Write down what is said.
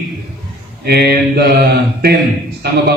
And 10. Tama ba?